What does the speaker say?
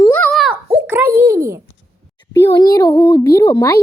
Слава Україні! Піоніро Голубіро має.